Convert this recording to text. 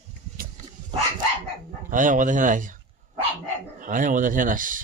哎呀，我的天呐！哎呀，我的天呐！